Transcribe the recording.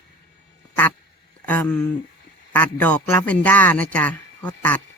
ตัดดอกลาเวนด้านะจ๊ะก็ตัด